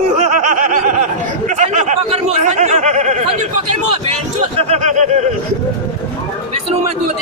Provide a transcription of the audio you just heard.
संजू पकड़ मो, संजू, संजू पकड़ मो, बहनचोद। वैष्णो में तू।